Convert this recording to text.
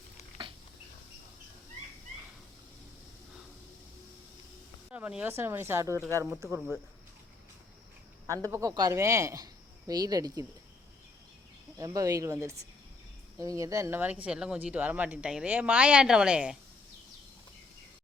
யோசனை பண்ணி சாப்பிட்டுக்கிட்டு இருக்காரு முத்துக்குறும்பு. அந்த பக்கம் உட்காருவேன், வெயில் அடிக்குது, ரொம்ப வெயில் வந்துடுச்சு. இவங்க தான் இன்ன வரைக்கும் செல்லம் கொஞ்சிட்டு வரமாட்டேன்ட்டாங்களே. மாயான்றவளே.